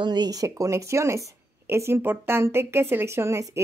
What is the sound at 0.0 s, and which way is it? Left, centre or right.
A woman's voice, right.